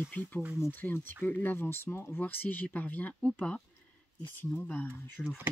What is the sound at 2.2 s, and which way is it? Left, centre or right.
Speech, left.